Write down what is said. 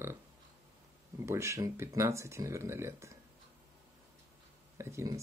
Больше 15, наверное, лет. 11.